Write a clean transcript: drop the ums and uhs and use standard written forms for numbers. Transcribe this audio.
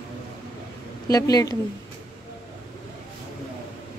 ले प्लेट में।